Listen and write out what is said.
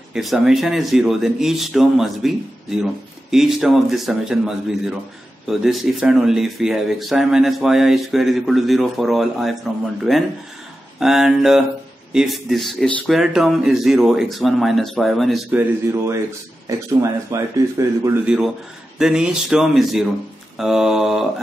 If summation is 0, then each term must be 0. Each term of this summation must be 0. So this if and only if we have xi minus yi square is equal to 0 for all I from 1 to n, and if this square term is 0, x1 minus y1 square is 0, x2 minus y2 square is equal to 0, then each term is 0.